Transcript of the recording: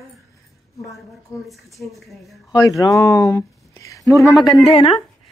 बार बार कौन इसका चेंज करेगा? हाय राम, नूर मामा गंदे है ना।